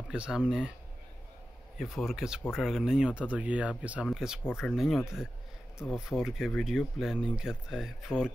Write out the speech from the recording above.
आपके सामने ये 4K supported अगर नहीं होता तो ये आपके सामने के सपोर्टेड नहीं होता है तो वो 4K video play नहीं करता है। 4K।